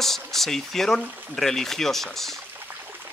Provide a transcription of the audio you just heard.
Se hicieron religiosas.